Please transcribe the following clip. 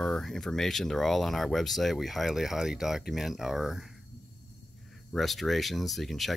Information, they're all on our website. We highly, highly document our restorations, so you can check.